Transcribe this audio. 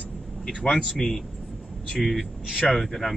It wants me to show that I'm